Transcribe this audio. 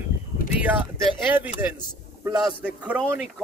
The evidence plus the chronicle.